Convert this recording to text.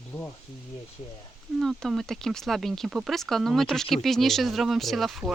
Блохи є ще. Ну, то ми таким слабеньким поприскали, але ми Ну, ми чуть-чуть трошки пізніше зробимо сілафор.